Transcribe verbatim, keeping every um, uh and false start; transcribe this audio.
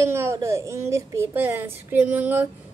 Out the English people and screaming out.